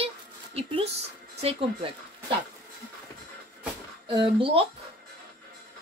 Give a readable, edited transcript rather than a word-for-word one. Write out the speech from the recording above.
І плюс цей комплект. Так. Блок.